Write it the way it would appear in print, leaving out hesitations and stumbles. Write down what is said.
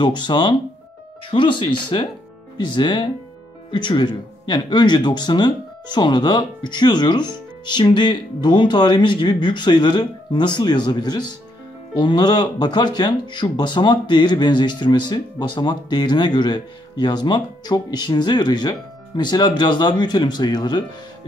90. Şurası ise bize 3'ü veriyor. Yani önce 90'ı sonra da 3'ü yazıyoruz. Şimdi doğum tarihimiz gibi büyük sayıları nasıl yazabiliriz? Onlara bakarken şu basamak değeri benzeştirmesi, basamak değerine göre yazmak çok işinize yarayacak. Mesela biraz daha büyütelim sayıları.